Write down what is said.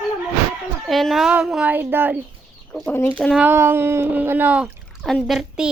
Ayan ho, mga idol. Kukunin ko na ho ang ano, under.